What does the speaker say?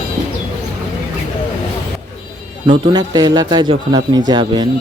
নতুন একটা এলাকায় যখন আপনি যাবেন,